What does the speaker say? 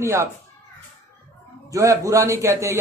नहीं आप जो है बुरा नहीं कहते।